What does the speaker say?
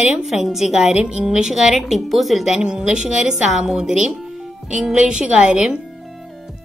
ഫ്രഞ്ചുകാരും ഇംഗ്ലീഷുകാരും ടിപ്പു സുൽത്താനും ഇംഗ്ലീഷുകാർ സാമൂതിരിയും ഇംഗ്ലീഷുകാരും.